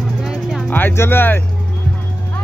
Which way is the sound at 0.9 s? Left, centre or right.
Left.